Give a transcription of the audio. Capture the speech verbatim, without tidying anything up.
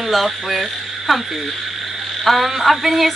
In love with Hampi. Um, I've been here.